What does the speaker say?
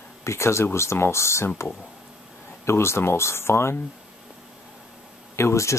Because it was the most simple. It was the most fun. It was just